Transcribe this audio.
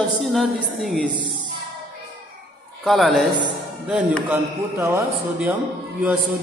Have seen that this thing is colorless, then you can put your sodium.